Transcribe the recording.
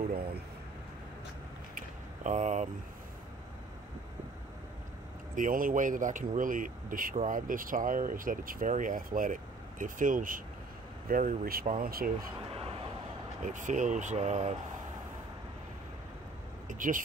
On. The only way that I can really describe this tire is that it's very athletic. It feels very responsive. It just